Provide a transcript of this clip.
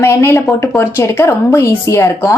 நம்ம எண்ணெயில போட்டு பொரிச்சு எடுக்க ரொம்ப ஈஸியா இருக்கும்.